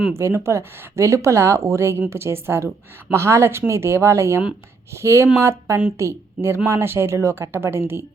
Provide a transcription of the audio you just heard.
వెలుపల ఊరేగింపు చేస్తారు. మహాలక్ష్మి దేవాలయం హేమాద్పంతి నిర్మాణ శైలిలో కట్టబడింది.